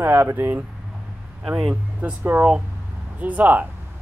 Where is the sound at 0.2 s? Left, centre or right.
Right.